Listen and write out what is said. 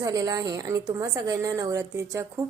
झालेला आहे आणि तुम्हा सगळ्यांना नवरात्रीच्या खूप.